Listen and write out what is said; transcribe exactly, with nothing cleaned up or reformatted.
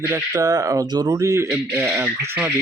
একটা জরুরি ঘোষণা দিই।